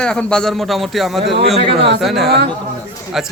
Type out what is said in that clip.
এখন বাজার মোটামুটি আমাদের নিয়ন্ত্রণ হয়, তাই না? আজকে।